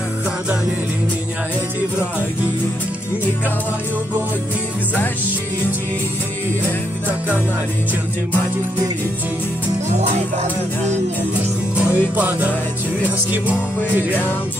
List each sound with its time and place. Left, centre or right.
11.7 s music: right